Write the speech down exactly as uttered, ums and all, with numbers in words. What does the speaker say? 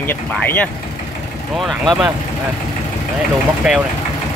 Nhật bãi nhá, nó nặng lắm á. Đấy, đồ móc treo này.